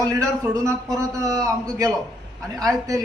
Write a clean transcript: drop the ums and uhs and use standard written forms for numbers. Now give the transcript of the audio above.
Leader सोडून परत आमकां गेलो आनी आयज ते.